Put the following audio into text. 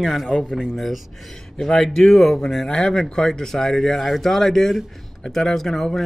On opening this. If I do open it, I haven't quite decided yet. I thought I did. I thought I was going to open it.